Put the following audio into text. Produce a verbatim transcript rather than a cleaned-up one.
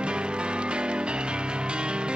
(no speech)